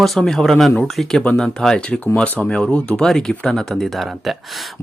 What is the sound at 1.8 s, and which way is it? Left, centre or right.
Speech, left.